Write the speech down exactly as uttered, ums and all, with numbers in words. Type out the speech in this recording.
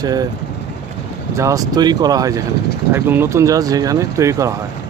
জাহাজ তৈরি করা হয় যেখানে, একদম নতুন জাহাজ যেখানে তৈরি করা হয়।